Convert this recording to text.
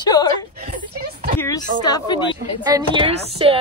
Here's Stephanie and here's Sam.